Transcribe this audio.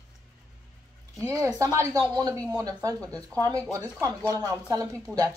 Yeah, somebody don't want to be more than friends with this karmic, or this karmic going around telling people that